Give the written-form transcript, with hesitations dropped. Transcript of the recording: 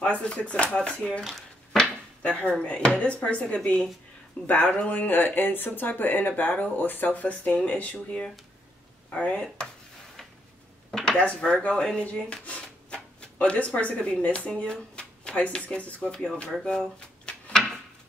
Why is the Six of Cups here? The Hermit. Yeah, this person could be battling in some type of inner battle or self-esteem issue here. All right. That's Virgo energy. Or this person could be missing you. Pisces, Cancer, Scorpio, Virgo.